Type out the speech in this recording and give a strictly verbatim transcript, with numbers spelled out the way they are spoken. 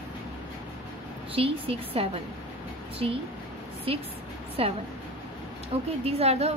three six seven, three six seven. Okay, these are the